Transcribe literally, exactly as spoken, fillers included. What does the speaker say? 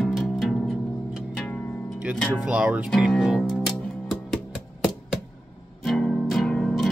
Get your flowers, people.